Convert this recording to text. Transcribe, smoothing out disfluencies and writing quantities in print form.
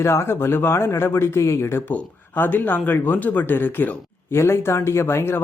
எதிராக வலுவான நடவடிக்கையை எடுப்போம். அதில் நாங்கள் ஒன்றுபட்டிருக்கிறோம். எல்லை தாண்டிய பயங்கரவாத.